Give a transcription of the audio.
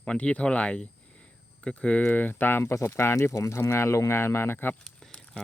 วันที่เท่าไหร่ ก็คือตามประสบการณ์ที่ผมทำงานโรงงานมานะครับ